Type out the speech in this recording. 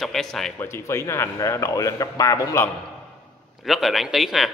Socket sạc và chi phí nó thành ra đội lên gấp 3-4 lần, rất là đáng tiếc ha.